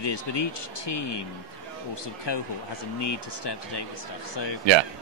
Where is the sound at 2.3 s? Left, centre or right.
Left.